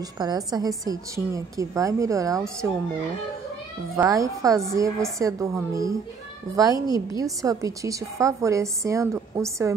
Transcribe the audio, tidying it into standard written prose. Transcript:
Para essa receitinha que vai melhorar o seu humor, vai fazer você dormir, vai inibir o seu apetite, favorecendo o seu